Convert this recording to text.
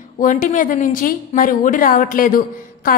ఒంటి మీద నుంచి మరి ఊడి రావట్లేదు.